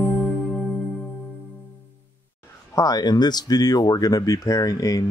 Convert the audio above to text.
Hi, in this video we're going to be pairing a